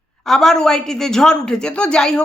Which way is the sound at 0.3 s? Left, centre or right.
Centre.